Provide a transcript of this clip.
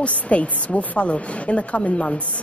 States will follow in the coming months.